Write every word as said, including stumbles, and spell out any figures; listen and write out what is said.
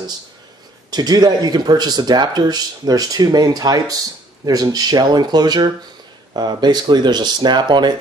To do that, you can purchase adapters. There's two main types. There's a shell enclosure. Uh, basically, there's a snap on it.